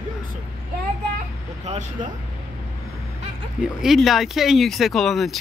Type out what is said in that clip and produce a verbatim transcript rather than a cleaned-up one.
Biliyor musun? Nerede? O karşıda. İlla ki en yüksek olanı.